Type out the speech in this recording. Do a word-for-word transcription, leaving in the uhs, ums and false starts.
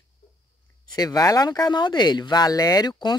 Você vai lá no canal dele, Valério Construções.